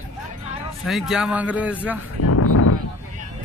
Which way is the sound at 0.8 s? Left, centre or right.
Centre.